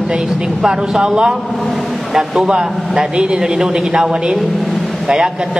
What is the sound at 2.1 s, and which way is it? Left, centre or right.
A man's voice, centre.